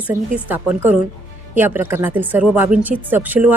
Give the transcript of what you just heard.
समिती स्थापन करून या प्रकरणातील सर्व बाबींची तपशीलवार.